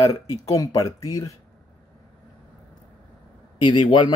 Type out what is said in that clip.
Y compartir. Y de igual